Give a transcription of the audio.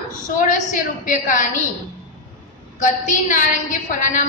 षोडश रूप्यकाणि। कति नारङ्गीफलानां।